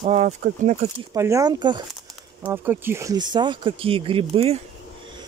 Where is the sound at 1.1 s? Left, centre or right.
Centre.